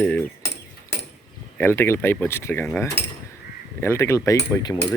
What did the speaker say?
Electrical pipe வச்சிட்ருக்காங்க. Electrical pipe வைக்கும்போது.